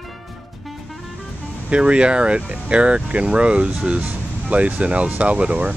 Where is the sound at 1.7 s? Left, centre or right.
Right.